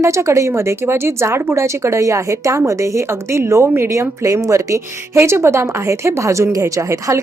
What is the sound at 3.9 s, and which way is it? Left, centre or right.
Speech, right.